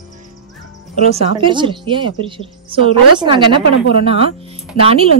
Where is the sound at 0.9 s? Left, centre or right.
Centre.